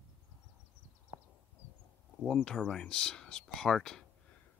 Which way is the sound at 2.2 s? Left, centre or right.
Centre.